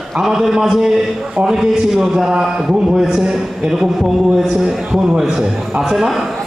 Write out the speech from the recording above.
আমাদের মাঝে অনেকেই ছিল যারা গুম হয়েছে, এরকম পঙ্গু হয়েছে, খুন হয়েছে, আছে না?